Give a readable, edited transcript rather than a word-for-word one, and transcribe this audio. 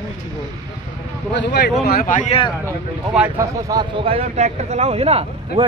बस भाई, तुम्हारे भाई है, ओ भाई, 600-700 का जो ट्रैक्टर चलाओ है ना, वो।